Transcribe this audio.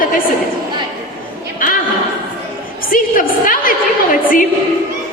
Той сидить. Ага. Всі, хто встали, ті молодці.